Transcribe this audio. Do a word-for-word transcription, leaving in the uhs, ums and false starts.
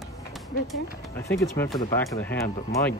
Right there? I think it's meant for the back of the hand, but my